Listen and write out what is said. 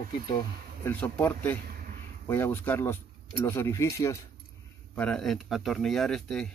Poquito el soporte, voy a buscar los orificios para atornillar este.